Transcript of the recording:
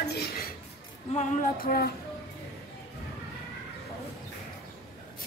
मामला थोड़ा।